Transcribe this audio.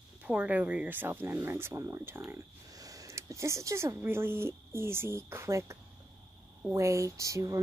Pour it over yourself and then rinse one more time. But this is just a really easy, quick way to